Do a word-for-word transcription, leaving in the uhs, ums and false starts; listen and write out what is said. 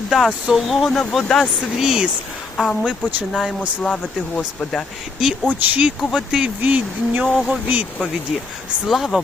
Солона вода сліз. А ми починаємо славити Господа і очікувати від Нього відповіді. Слава.